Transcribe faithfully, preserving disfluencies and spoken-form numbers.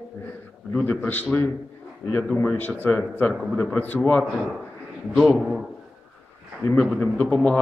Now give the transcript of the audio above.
Люди прийшли, і я думаю, що ця церква буде працювати довго, і ми будемо допомагати.